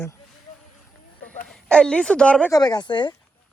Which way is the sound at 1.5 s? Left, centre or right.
Centre.